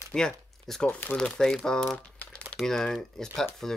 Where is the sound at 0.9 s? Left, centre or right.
Left.